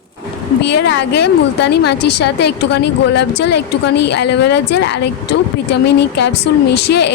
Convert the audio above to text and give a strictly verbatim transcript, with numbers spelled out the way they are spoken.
বিয়ের আগে মুলতানি মাটির সাথে একটুখানি গোলাপ জল, একটুখানি aloe vera gel আর একটু vitamin E capsule মিশিয়ে।